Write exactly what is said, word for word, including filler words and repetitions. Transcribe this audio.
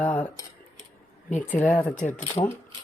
மிக்சியில் அரைச்சி எடுத்துட்டோம்.